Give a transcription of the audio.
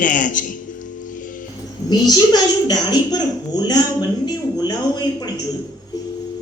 રહ્યા છે. બીજી બાજુ ડાળી પર હોલા, બંને હોલાઓએ પણ જોયું.